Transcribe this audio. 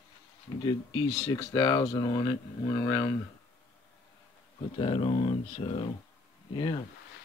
We did E6000 on it, went around, put that on, so yeah.